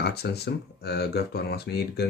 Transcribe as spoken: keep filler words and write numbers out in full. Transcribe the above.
AdSense ም ገብቷል ማለት ነው።